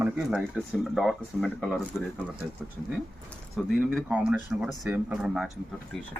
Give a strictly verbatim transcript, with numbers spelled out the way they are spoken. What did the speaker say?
మనకి light dark cement colour, grey colour type వచ్చింది. So దీని మీద కాంబినేషన్ కూడా same colour matching తోటి టీ షర్ట్.